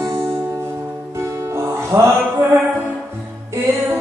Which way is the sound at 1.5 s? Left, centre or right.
Right.